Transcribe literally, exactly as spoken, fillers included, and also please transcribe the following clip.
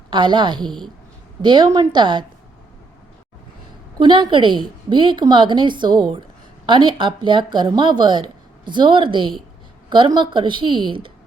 आला आहे. देव म्हणतात, कुणाकडे भीक मागणे सोड आणि आपल्या कर्मावर जोर दे. कर्म करशील.